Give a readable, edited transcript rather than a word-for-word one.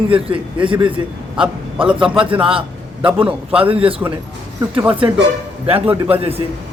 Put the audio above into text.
చేసి ఏసీబీసీ వాళ్ళు సంపాదించిన డబ్బును స్వాధీనం చేసుకొని 50% బ్యాంకులో డిపాజిట్ చేసి.